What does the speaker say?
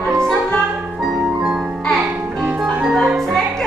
Laat jezelf lang. En niet aan de buik trekken.